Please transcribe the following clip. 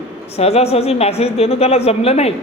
सहजासहजी मॅसेज देणं त्याला जमलं नाही.